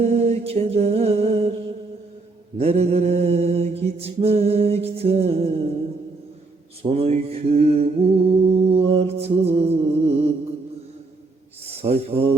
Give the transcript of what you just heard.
Keder, nerelere gitmekte. Son öykü bu artık sayfa.